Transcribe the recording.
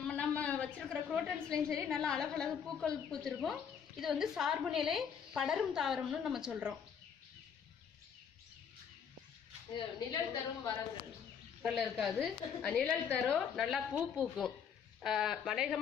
நம்ம வச்சிருக்கிற குரோட்டன்ஸ்லையும் சரி நல்லா அழகழகு பூக்கள் பூத்திருக்கும். இது வந்து சார்பு நிலை படரும் தாவரம்னு நம்ம சொல்றோம். நிழல் தரும் மரங்கள் இருக்காது, நிழல் தரும், நல்லா பூ பூக்கும். அநேகமாக.